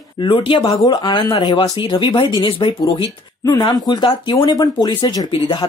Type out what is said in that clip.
લોટિયા ભાગોળ આણંદના રહેવાસી રવિભાઈ દિનેશભાઈ પુરોહિતનું નામ ખુલતા તેઓને પણ પોલીસે ઝડપી લીધા હતા.